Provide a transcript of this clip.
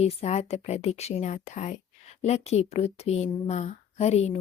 સાત પ્રદક્ષિણા થાય. લખી પૃથ્વીમાં હરિનું.